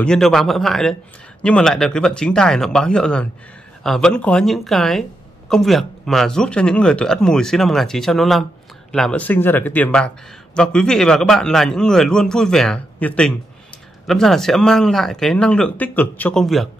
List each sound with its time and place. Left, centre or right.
0.0 s speech: centre